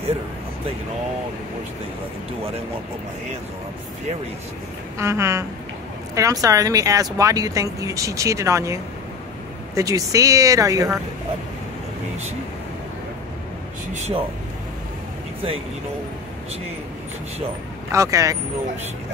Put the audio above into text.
Hit her. I'm thinking all the worst things I can do. I didn't want to put my hands on her. I'm furious. And I'm sorry, let me ask, why do you think she cheated on you? Did you see it or you heard? I mean, she's sharp. You think, you know, she's sharp. Okay. You know, she